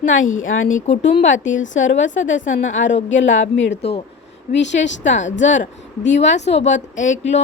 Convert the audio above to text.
नाही आणि कुटुंबातील सर्व सदस्यांना आरोग्य लाभ मिळतो. विशेषतः जर दिवासोबत एक.